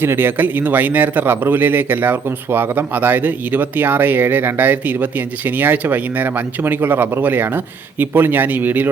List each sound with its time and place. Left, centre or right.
0.0 s speech: right